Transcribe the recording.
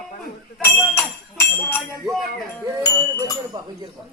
தவள சுப்பராயர் கோட்டை. கொஞ்சம் இருப்பா, கொஞ்சம் இருப்பா.